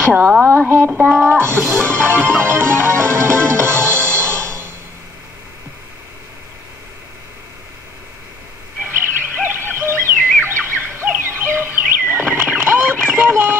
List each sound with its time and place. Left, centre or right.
0.4 s speech: right
1.6 s music: centre
2.2 s music: right
8.8 s bird: right
12.5 s a sound: right